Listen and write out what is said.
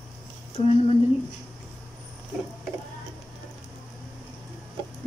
Ito na naman dali.